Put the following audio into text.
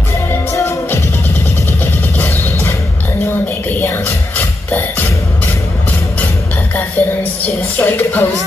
I know I may be young, but I've got feelings too. Strike a pose.